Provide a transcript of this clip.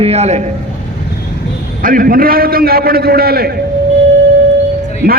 చేయాలి, అవి పునరావృతం కాకుండా చూడాలి. మా